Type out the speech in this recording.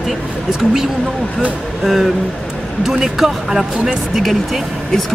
Est-ce que oui ou non on peut donner corps à la promesse d'égalité? Est-ce que